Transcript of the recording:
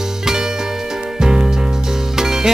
(no speech)